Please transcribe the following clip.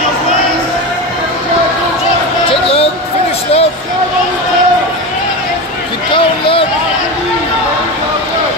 That's it, Luke. Finish, Luke. Keep going, Luke.